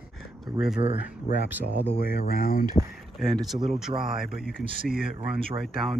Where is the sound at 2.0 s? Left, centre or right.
Left.